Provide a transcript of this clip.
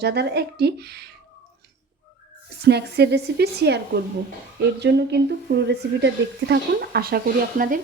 মজাদার একটি স্ন্যাক্সের recipe share করব। এর জন্য কিন্তু পুরো রেসিপিটা দেখতে থাকুন, আশা করি আপনাদের।